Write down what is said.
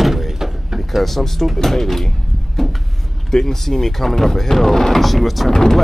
the way because some stupid lady didn't see me coming up a hill and she was turning left.